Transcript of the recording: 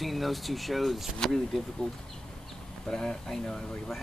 Between those two shows, it's really difficult. But I know, like, if I